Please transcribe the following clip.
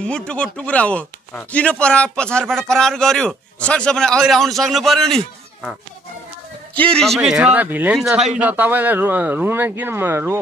मुटुको टुक्रा हो, किन पछाडिबाट प्रहार गर्यो? सक्छ भने अगाडि आउनु सक्नु पर्यो नि। के रिस छ? भिलेन जस्तो छ, तपाईँलाई रुन किन?